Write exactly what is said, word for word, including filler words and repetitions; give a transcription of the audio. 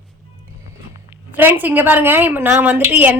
Friends, இங்கே பாருங்கள், நான் வந்துட்டு.